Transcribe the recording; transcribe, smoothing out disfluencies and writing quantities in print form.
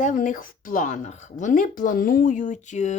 Це в них в планах. Вони планують.